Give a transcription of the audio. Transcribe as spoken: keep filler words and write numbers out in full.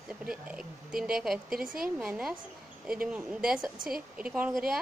ଯେପରି ତିନିଟା ଏକ ଏକତିରିଶ ମାଇନସ୍ ଏଠି ଡ୍ୟାସ୍ ଅଛି, ଏଠି କ'ଣ କରିବା?